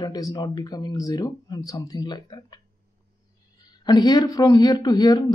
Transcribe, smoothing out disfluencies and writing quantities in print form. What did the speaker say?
Current is not becoming zero and something like that. And here, from here to here,